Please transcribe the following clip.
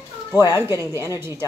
Boy, I'm getting the energy down.